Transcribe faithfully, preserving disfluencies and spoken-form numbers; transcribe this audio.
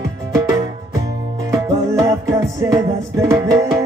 But love can save us, baby.